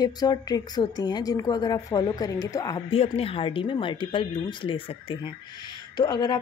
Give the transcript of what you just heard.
Tips और tricks होती हैं जिनको अगर आप फॉलो करेंगे तो आप भी अपने हार्डी में मल्टीपल ब्लूम्स ले सकते हैं। तो अगर आप